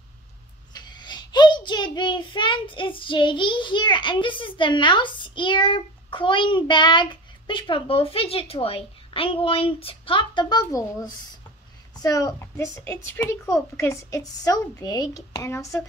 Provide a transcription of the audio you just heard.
Hey JD friends, it's JD here, and this is the Mouse Ear Coin Bag Push Bubble Fidget Toy. I'm going to pop the bubbles. So it's pretty cool because it's so big, and also